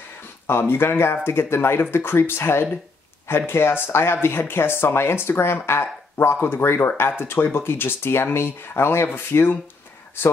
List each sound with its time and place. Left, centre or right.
0.5 s speech: left